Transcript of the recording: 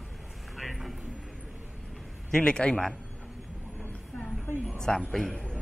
យើងលេខអីហ្មង32។